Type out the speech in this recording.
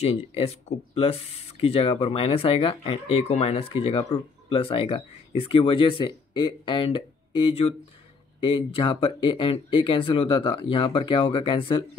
Change, S को plus की जगह पर माइनस आएगा एंड ए को माइनस की जगह पर प्लस आएगा। इसकी वजह से ए एंड ए जो ए जहाँ पर A and A cancel होता था, यहाँ पर क्या होगा, कैंसिल।